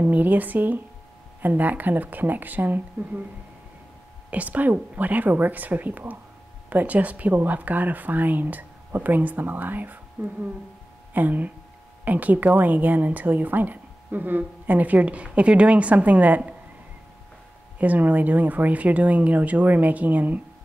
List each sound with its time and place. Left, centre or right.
0.0 s speech: right
4.3 s speech: right
17.7 s speech: right